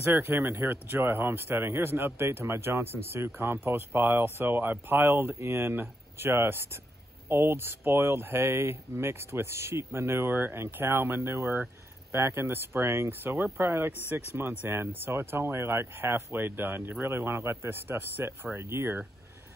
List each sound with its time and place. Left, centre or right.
0.0 s speech: right
0.7 s speech: right